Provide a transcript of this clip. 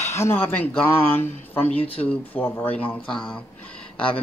I know I've been gone from YouTube for a very long time. I haven't